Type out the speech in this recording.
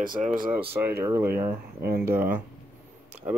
I was outside earlier, and I've